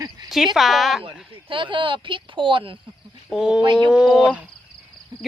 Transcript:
ชี้ฟ้า เธอพริกโพน โอ้ ไว้อยู่โพน